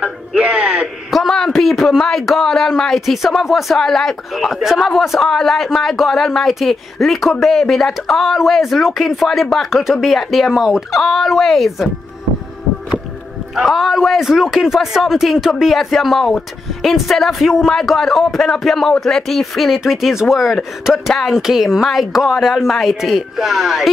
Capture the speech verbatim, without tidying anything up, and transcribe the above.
Yes. Come on, people, my God Almighty. Some of us are like, some of us are like, my God Almighty, little baby that always looking for the buckle to be at their mouth. Always. Always looking for something to be at your mouth. Instead of you, my God, open up your mouth, let he fill it with his word to thank him, my God Almighty. Yes, God.